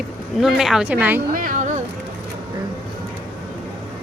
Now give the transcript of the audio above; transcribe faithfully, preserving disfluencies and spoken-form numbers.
นุ่นไม่เอาใช่ไหม แม่เอาเลย อืม